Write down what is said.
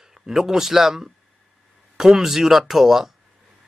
Ndugu Muislam, pumzi unatoa.